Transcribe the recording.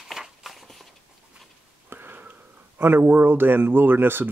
Underworld and Wilderness